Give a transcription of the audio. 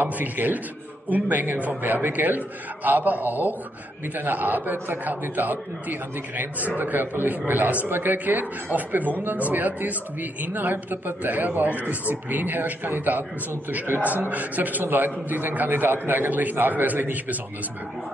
Viel Geld, Unmengen von Werbegeld, aber auch mit einer Arbeit der Kandidaten, die an die Grenzen der körperlichen Belastbarkeit geht. Oft bewundernswert ist, wie innerhalb der Partei aber auch Disziplin herrscht, Kandidaten zu unterstützen, selbst von Leuten, die den Kandidaten eigentlich nachweislich nicht besonders mögen.